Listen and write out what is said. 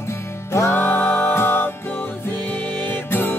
Kam kujibo.